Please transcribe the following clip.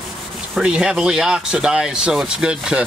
It's pretty heavily oxidized, so it's good to